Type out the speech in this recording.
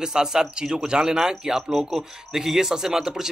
के साथ साथ चीज़ों को जान लेना है कि आप लोगों को देखिए ये सबसे महत्वपूर्ण।